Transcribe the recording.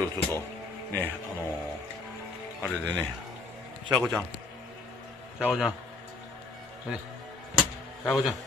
ちょっとね、あれでね、シャコちゃん、シャコちゃん、ね、シャコちゃん。